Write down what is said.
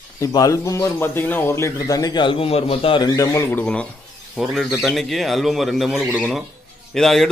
இப்போ அல்புமர் பார்த்தீங்கன்னா 1 லிட்டர் தண்ணிக்கு அல்புமர் மொத்தம் 2 ml கொடுக்கணும். 1 லிட்டர் தண்ணிக்கு அல்புமர் 2 ml கொடுக்கணும். இதை.